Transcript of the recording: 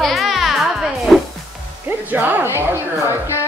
Yeah. Love it. Good job. Thank you, Parker.